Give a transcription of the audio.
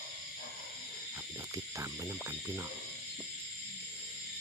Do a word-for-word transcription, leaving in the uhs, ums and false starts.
ครับเดี๋ยวติดตามไปนำกันพี่น้อง